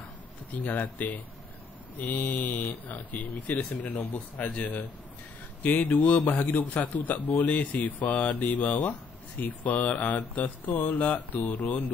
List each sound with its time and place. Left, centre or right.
0.6 s a man's voice: left